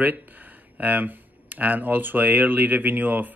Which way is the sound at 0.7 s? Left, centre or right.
Right.